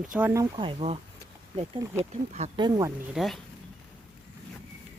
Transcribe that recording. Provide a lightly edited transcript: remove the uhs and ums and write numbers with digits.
ซ้อนนำข่อยบ่ ได้ทั้งเห็ดทั้งผักเด้องวดนี้เด้อ